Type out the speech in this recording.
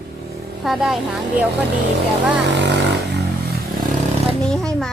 ถ้าได้หางเดียวก็ดีแต่ว่า วันนี้ให้มา